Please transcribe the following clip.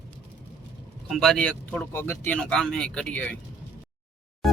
ખંભારી એક થોડુંક અગત્યનું કામ છે, એ કરી આવી.